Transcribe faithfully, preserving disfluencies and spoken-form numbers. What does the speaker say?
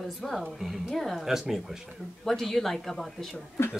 As well. Mm-hmm. Yeah. Ask me a question. What do you like about the show? The